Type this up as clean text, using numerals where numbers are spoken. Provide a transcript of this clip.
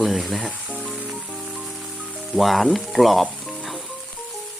เลยนะฮะ หวานกรอบ